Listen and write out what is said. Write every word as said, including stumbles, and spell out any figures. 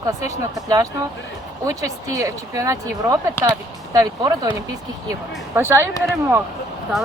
Класичного та пляжного, участі в чемпіонаті Європи та від- та відбору до Олімпійських ігор. Бажаю перемог!